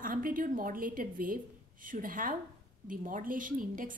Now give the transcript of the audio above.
Amplitude modulated wave should have the modulation index.